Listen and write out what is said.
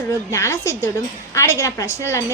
జ్ఞానసిద్ధుడు అడిగిన ప్రశ్నలన్నీ.